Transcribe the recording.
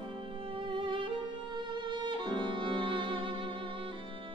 (no speech)